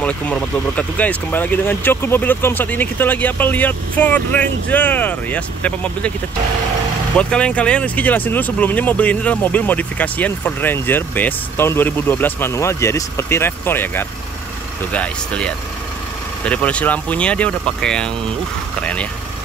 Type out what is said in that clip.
Assalamualaikum warahmatullahi wabarakatuh guys. Kembali lagi dengan Jokulmobil.com. Saat ini kita lagi apa lihat Ford Ranger. Ya, seperti apa mobilnya kita. Buat kalian-kalian, Rizky jelasin dulu sebelumnya, mobil ini adalah mobil modifikasian Ford Ranger base tahun 2012 manual, jadi seperti Raptor ya kan. Tuh guys, tuh lihat. Dari posisi lampunya dia udah pakai yang keren ya.